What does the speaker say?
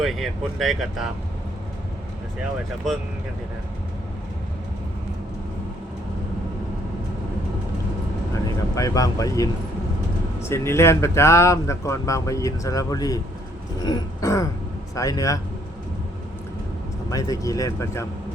ด้วยเหตุผลใดก็ตาม ก็สิเอาไว้ถ้าเบิ่งจังซี่นะ อันนี้ก็ไปบางปะอิน เส้นนี้แล่นประจำแต่ก่อนบางปะอินสระบุรี สายเหนือ สมัยตะกี้แล่นประจำ